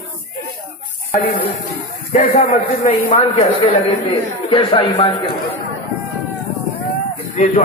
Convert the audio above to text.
तालीम हुई थी, कैसा मस्जिद में ईमान के हल्के लगे थे, कैसा ईमान के हल्के। इसलिए जो।